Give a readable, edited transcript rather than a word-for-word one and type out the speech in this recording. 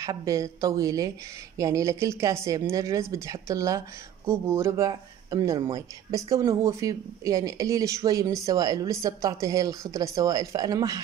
حبة طويلة، يعني لكل كاسة من الرز بدي أحط لها كوب وربع من المي، بس كونه هو في يعني قليل شوي من السوائل ولسه بتعطي هاي الخضرة سوائل، فأنا ما.